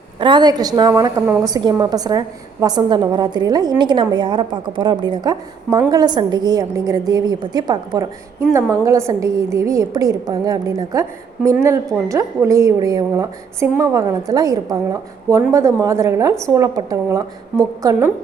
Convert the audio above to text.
ராதே கிருஷ்ணா, வணக்கம். நான் உங்கள் சுகியம்மா பேசுகிறேன். வசந்த நவராத்திரியில் இன்றைக்கி நம்ம யாரை பார்க்க போகிறோம் அப்படின்னாக்கா, மங்கள சண்டிகை அப்படிங்கிற தேவியை பற்றி பார்க்க போகிறோம். இந்த மங்கள சண்டிகை தேவி எப்படி இருப்பாங்க அப்படின்னாக்கா, மின்னல் போன்ற ஒளியுடையவங்களாம், சிம்ம வாகனத்தில் இருப்பாங்களாம், 9 மாதர்களால் சூழப்பட்டவங்களாம், முக்கண்ணும்